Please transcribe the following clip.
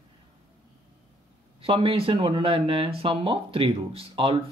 Summation 1னா என்ன? Sum of three roots.